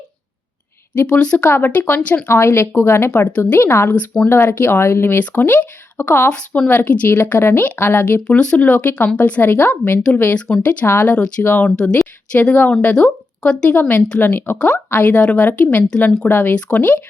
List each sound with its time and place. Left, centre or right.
1.0 s speech: centre; by 3.1 s left
3.1 s speech: centre
3.6 s speech: left
8.3 s speech: centre
11.8 s speech: centre